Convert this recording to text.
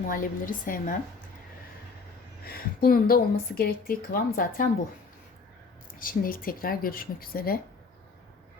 Muhallebileri sevmem. Bunun da olması gerektiği kıvam zaten bu. Şimdilik tekrar görüşmek üzere.